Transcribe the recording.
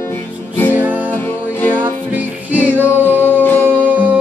Ensuciado y afligido.